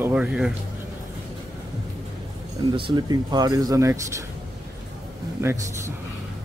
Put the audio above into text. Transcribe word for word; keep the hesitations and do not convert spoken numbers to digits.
Over here, and the sleeping part is the next next.